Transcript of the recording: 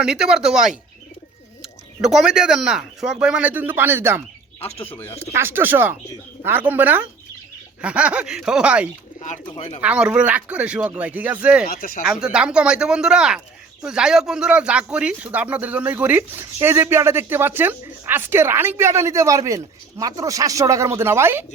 নিতে পারতো ভাই, একটু কমে দিয়ে দেন না সোহাগ ভাই, মানে কিন্তু পানির দাম। 800 ভাই, 800। 800? আর কমবে না ও ভাই? আর তো হয় না ভাই। আমার উপরে রাগ করে সোহাগ ভাই, ঠিক আছে? আচ্ছা, 700 আমি তো দাম কমাই তো বন্ধুরা। তো যাই হোক বন্ধুরা, যা করি শুধু আপনাদের জন্যই করি। এই যে বিয়াটা দেখতে পাচ্ছেন, আজকে রানিং বিয়াটা নিতে পারবেন মাত্র 700 টাকার মধ্যে না ভাই?